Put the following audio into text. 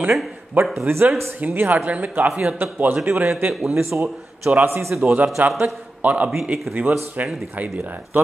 But results Hindi heartland में काफी हद तक पॉजिटिव रहे थे 1984 से 2004 तक, और अभी एक रिवर्स ट्रेंड दिखाई दे रहा है। तो।